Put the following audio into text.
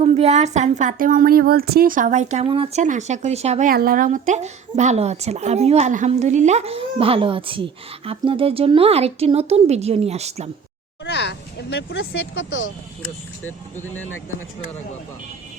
Viewers, আমি ফাতেমা মনি বলছি। সবাই কেমন আছেন? আশা করি সবাই আল্লাহর রহমতে ভালো আছেন। আমিও আলহামদুলিল্লাহ ভালো আছি। আপনাদের জন্য আরেকটি নতুন ভিডিও নিয়ে আসলাম। ওরা মানে পুরো সেট কত? পুরো সেট যদি নেন একদম 100 টাকা রাখবো আপা।